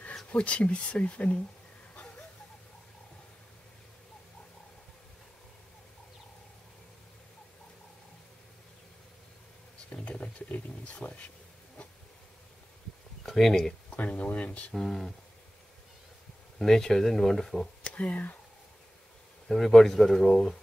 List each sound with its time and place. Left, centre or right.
0.3 s speech: left
9.8 s a sound: left
13.2 s speech: centre
13.9 s speech: left
14.7 s speech: centre
16.5 s speech: centre
17.8 s speech: left
19.4 s speech: centre